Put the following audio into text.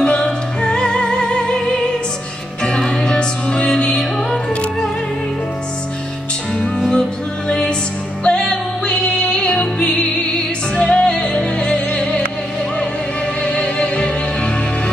A place, guide us with your grace to a place where we'll be safe.